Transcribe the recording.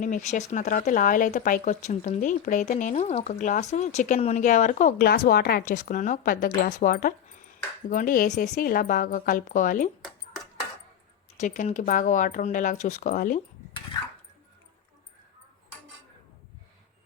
Mix చేసుకున్న తర్వాత ఇలా ఆయిల్ అయితే పైకి వచ్చి ఉంటుంది. ఇప్పుడైతే నేను ఒక గ్లాసు చికెన్ మునిగే వరకు ఒక glass water add చేసుకున్నాను, ఒక పెద్ద గ్లాస్ వాటర్. ఇదిగోండి వేసేసి ఇలా బాగా కలుపుకోవాలి. చికెన్కి బాగా వాటర్ ఉండేలాగా చూసుకోవాలి.